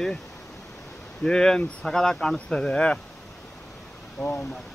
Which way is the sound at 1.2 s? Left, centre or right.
Centre.